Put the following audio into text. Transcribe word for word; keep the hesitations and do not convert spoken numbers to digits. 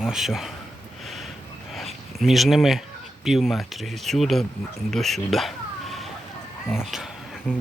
Ось. О. Між ними пів метри. Відсюди до сюди. От.